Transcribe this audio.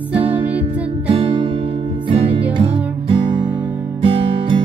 Written down inside your heart.